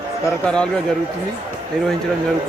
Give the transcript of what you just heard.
తరతరాలుగా జరుగుతుంది, నిర్వహించడం జరుగుతుంది.